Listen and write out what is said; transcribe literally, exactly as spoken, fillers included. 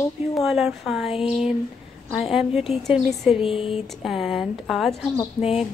Hope you all are fine. I am your teacher Miss Areej and आज हम अपने।